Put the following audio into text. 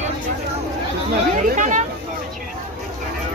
ये दिखाना।